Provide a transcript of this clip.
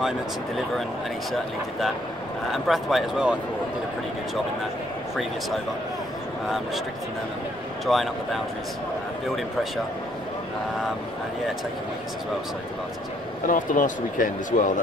Moments and deliver, and he certainly did that. And Brathwaite as well, I thought, did a pretty good job in that previous over, restricting them and drying up the boundaries, building pressure, and yeah, taking wickets as well, so delighted. And after last weekend as well,